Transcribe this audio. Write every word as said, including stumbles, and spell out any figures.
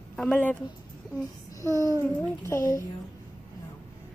I'm eleven. Mm, okay.